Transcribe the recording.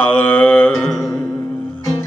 Dollar.